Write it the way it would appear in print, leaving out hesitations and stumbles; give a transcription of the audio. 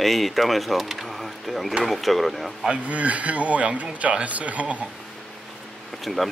애인 있다면서 또 양주를 먹자 그러냐. 아니 왜요? 양주 먹자 안 했어요. 하여튼.